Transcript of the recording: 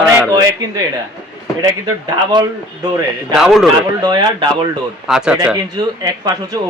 অনেক ওয়েট কিন্তু এটা। এটা কিন্তু ডাবল ডোরের, Double door এর। Double drawer, double door. এটা কিন্তু এক পাশ হচ্ছে।